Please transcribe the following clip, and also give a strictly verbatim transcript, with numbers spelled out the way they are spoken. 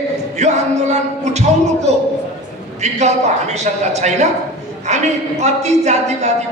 यो आन्दोलन उठाउनुको विकल्प हामीसँग छैन। हामी अति जातिवादी।